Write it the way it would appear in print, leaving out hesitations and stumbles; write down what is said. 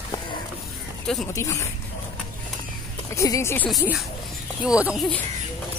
这什么地方？还可以进去出去啊？有我东西。